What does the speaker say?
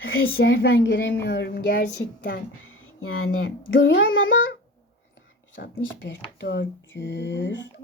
Arkadaşlar, ben göremiyorum gerçekten. Yani görüyorum ama 161, 400.